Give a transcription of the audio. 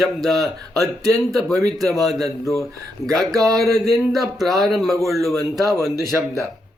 ಶಬ್ದ ಅತ್ಯಂತ ಪವಿತ್ರವಾದದ್ದು, ಗಕಾರದಿಂದ ಪ್ರಾರಂಭಗೊಳ್ಳುವಂಥ ಒಂದು ಶಬ್ದ.